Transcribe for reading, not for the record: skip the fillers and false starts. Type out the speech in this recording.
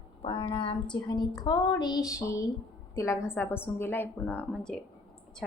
पण आमची हनी थोडीशी तिला घसा बसून गेला आहे पूर्ण, म्हणजे.